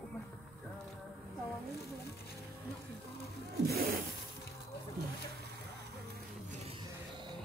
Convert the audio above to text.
Bawangnya belum.